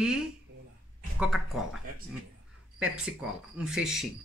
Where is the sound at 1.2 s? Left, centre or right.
Centre.